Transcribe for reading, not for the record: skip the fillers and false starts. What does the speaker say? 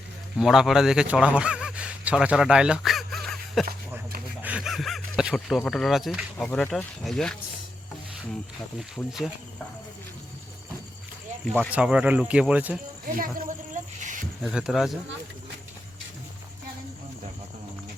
মরা পড়া দেখে চড়া পড়া ছড়া ছড়া ডায়লগ। ছোট্ট অপারেটর আছে, অপারেটর এই যে এখন ফুলছে। বাচ্চা অপারেটর লুকিয়ে পড়েছে, এর ভেতরে আছে।